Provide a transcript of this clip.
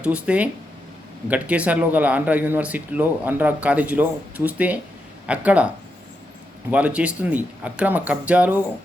చూస్తే ఘట్కేసర్లో గల ఆంధ్ర యూనివర్సిటీలో, ఆంధ్ర కాలేజీలో చూస్తే అక్కడ వాళ్ళు చేస్తుంది అక్రమ కబ్జాలు.